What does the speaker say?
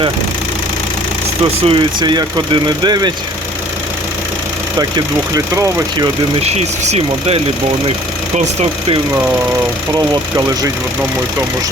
Стосується як 1,9, так і 2-літрових, і 1,6, всі моделі, бо у них конструктивно проводка лежить в одному і тому ж.